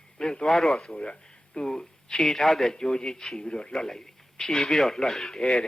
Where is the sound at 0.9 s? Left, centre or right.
Centre.